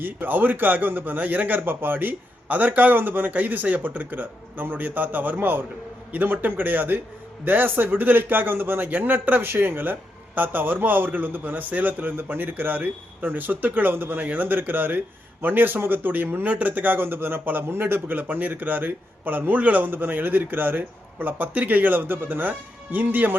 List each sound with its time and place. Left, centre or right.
0.0 s speech: right